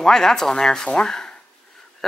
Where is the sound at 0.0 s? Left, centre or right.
Centre.